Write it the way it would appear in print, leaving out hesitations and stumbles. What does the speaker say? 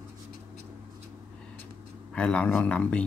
ให้เราลองนำไป